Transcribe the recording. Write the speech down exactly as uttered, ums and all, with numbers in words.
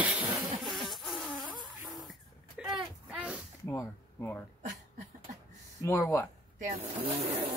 More, more. More what? Dance.